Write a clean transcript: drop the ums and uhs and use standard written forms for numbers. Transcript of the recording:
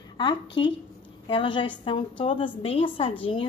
Aqui, elas já estão todas bem assadinhas.